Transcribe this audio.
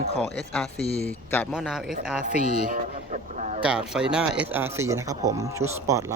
ของ SRC การ์ดหม้อน้ำ SRC การ์ดไฟหน้า SRC นะครับผมชุดสปอตไล